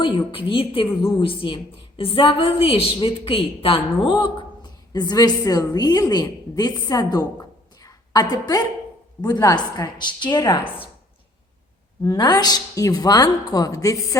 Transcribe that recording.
Квіти в лузі, завели швидкий танок, звеселили дитсадок. А тепер, будь ласка, ще раз. Наш Іванко в дитсадку.